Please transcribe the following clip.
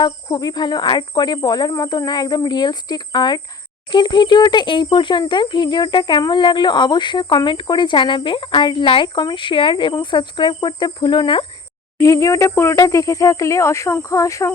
খুবই ভালো আর্ট করে, বলার মতো না, একদম রিয়েলিস্টিক আর্ট। আজকের ভিডিওটা এই পর্যন্ত। ভিডিওটা কেমন লাগলো অবশ্যই কমেন্ট করে জানাবে, আর like, comment, share এবং সাবস্ক্রাইব করতে ভুলো না। ভিডিওটা পুরোটা দেখে থাকলে অসংখ্য অসংখ্য।